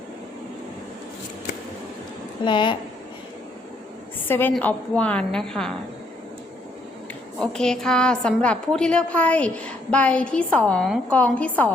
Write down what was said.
และ Seven of Wands นะคะ โอเคค่ะสำหรับผู้ที่เลือกไพ่ใบที่ 2 กองที่